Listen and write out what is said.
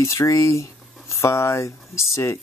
3, 5, 6.